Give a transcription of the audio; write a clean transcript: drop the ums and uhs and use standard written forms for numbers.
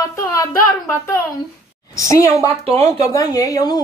Batom, eu adoro um batom. Sim, é um batom que eu ganhei, eu não